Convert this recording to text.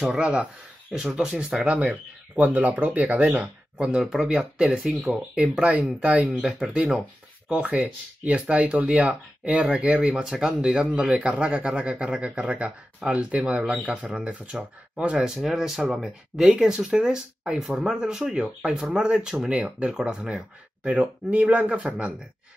Chorrada esos dos Instagramers cuando la propia cadena, cuando la propia Telecinco en prime time vespertino coge y está ahí todo el día R que R machacando y dándole carraca, carraca, carraca, carraca al tema de Blanca Fernández Ochoa. Vamos a ver, señores de Sálvame, dedíquense ustedes a informar de lo suyo, a informar del chumineo, del corazoneo. Pero ni Blanca Fernández,